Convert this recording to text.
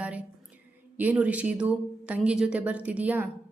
ಏನು ರಿಷಿ ಇದು, ತಂಗಿ ಜೊತೆ ಬರ್ತಿದೀಯಾ?